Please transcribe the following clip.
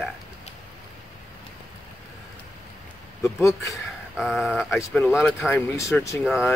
That. The book I spent a lot of time researching on.